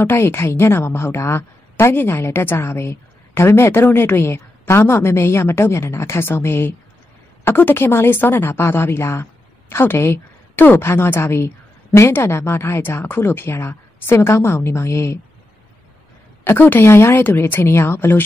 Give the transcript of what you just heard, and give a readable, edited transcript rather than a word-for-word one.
တိုက်ရခိုင်ညံ့တာမှမဟုတ်တာ။တိုင်းပညာလည်းတက်ကြတာပဲ။ဒါပေမဲ့သူတို့နဲ့တွေ့ရင်ဘာမှမမဲရမတုံ့ပြန်နိုင်တာအခက်ဆုံးပဲ။အခုသခင်မလေးစောနန္ဒာပါသွားပြီလား။ဟုတ်တယ်။သူ့ကိုဖမ်းသွားကြပြီ။မင်းတန်တန်မှားထားတဲ့ကြားအခုလိုဖြစ်ရတာစိတ်မကောင်းပါဘူးနေမောင်ရဲ့။အခုဒဏ်ရာရတဲ့သူတွေအချိန်ကြီးရောဘလို့